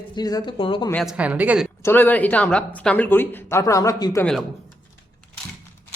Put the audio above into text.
থ্রির সাথে কোনো রকম ম্যাচ খায় না, ঠিক আছে? চলো এবার এটা আমরা স্ক্রাম্বল করি, তারপর আমরা কিউবটা মেলাবো।